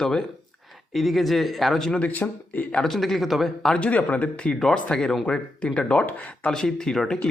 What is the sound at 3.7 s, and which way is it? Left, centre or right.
Speech, left.